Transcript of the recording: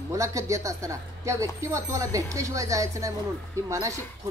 मुलाखत देत असताना त्या व्यक्तिमत्वाला भेटल्याशिवाय जायचं नाही म्हणून ही मनाशी.